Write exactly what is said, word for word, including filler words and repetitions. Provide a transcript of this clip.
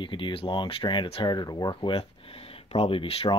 You could use long strand, it's harder to work with, probably be strong.